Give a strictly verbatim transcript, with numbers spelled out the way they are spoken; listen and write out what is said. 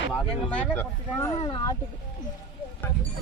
ஆட்டுக்கு.